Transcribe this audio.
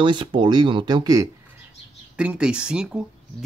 Então esse polígono tem o quê? 35